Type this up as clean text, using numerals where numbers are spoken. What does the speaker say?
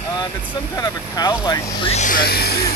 It's some kind of a cow-like creature, I believe.